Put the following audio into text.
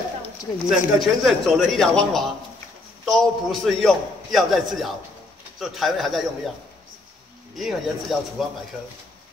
整个全世界走的医疗方法都不是用药在治疗，就台湾还在用药。营养学治疗处方百科。